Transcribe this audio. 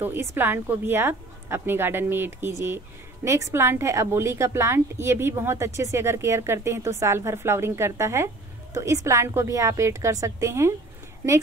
तो इस प्लांट को भी आप अपने गार्डन में ऐड कीजिए। नेक्स्ट प्लांट है अबोली का प्लांट। ये भी बहुत अच्छे से अगर केयर करते हैं तो साल भर फ्लावरिंग करता है, तो इस प्लांट को भी आप ऐड कर सकते हैं। नेक्स्ट।